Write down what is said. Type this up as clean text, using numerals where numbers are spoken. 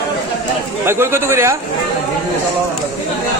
ভাই কই কত করে?